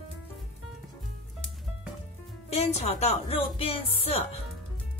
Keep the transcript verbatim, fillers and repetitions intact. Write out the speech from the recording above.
煸炒到肉变色。